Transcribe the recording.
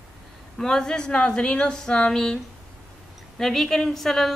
मुअज़्ज़िज़ नाज़रीन व सामीन, नबी करीम।